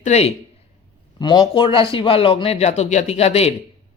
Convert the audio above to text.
মকর রাশি বা লগ্নের জাতক জাতিকাদের।